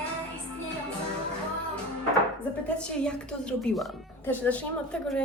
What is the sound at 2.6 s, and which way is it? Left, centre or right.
A woman's voice, centre.